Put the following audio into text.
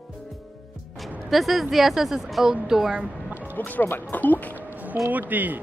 This is ZSS's old dorm. Books from my cook hoodie.